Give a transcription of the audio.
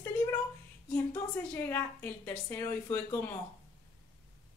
Este libro. Y entonces llega el tercero y fue como...